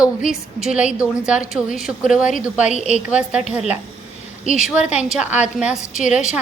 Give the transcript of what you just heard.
26 जुलै 2024 शुक्रवारी दुपारी 1 वाजता ठरला. ईश्वर त्यांच्या आत्म्यास.